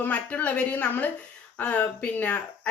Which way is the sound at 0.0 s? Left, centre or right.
Left.